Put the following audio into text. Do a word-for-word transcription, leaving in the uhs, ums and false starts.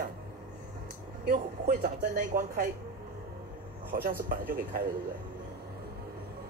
因为会长在那一关开，好像是本来就可以开的，对不对？